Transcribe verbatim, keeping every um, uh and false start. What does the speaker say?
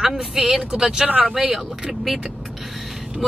عم في إيه؟ كنت هتشيل عربية، الله يخرب بيتك.